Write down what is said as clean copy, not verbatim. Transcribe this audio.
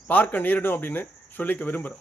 பார்க்க நேரிடும் அப்படின்னு சொல்லிக்க விரும்புகிறோம்.